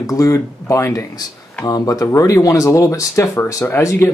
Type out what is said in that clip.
Glued bindings. But the Rhodia one is a little bit stiffer, so as you get